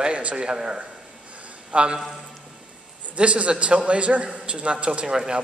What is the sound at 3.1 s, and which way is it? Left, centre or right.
A man's voice, right.